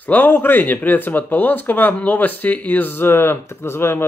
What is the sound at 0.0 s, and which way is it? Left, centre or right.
Speech, left.